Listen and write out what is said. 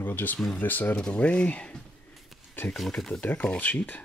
We'll just move this out of the way. Take a look at the decal sheet.